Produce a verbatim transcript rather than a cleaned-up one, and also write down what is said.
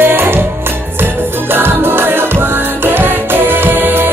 Nze nfuga mwoyo gwange.